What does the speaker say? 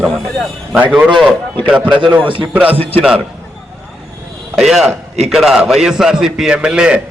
నాకెవరో ఇక్కడ ప్రజలు స్లిప్ రాసి ఇచ్చినారు, అయ్యా ఇక్కడ వైఎస్ఆర్సీపీ ఎమ్మెల్యే.